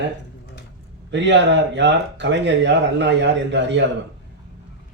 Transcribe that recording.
பெரியார் யார், கலைஞர் யார், அண்ணா யார் என்று அறியாதவன்.